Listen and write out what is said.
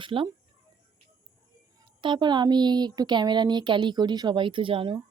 বসলাম। তারপর আমি একটু ক্যামেরা নিয়ে ক্যালি করি, সবাই তো জানো।